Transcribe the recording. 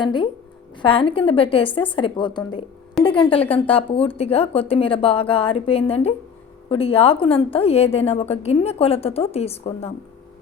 అండి. ఫ్యాన్ కింద పెట్టేస్తే సరిపోతుంది. 2 గంటలకంతా పూర్తిగా కొత్తిమీర బాగా ఆరిపోయిందండి. ఇప్పుడు ఈ ఆకునంతా ఏదైనా ఒక గిన్నె కొలతతో తీసుకుందాం.